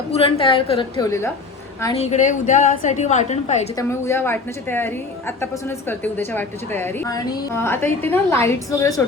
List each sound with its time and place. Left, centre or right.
0.1 s a woman's voice: centre
4.0 s a woman's voice: centre